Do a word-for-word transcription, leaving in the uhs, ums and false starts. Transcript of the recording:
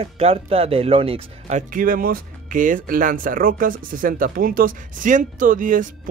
Carta del Onix. Aquí vemos que es lanzarrocas, sesenta puntos, ciento diez.